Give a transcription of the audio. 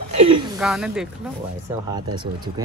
गाने देख लो। भाई साहब हाथ ऐसे हो चुके हैं।